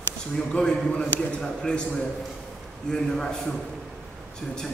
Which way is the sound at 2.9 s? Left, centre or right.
Centre.